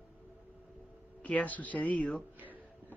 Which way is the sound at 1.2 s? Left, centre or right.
Left.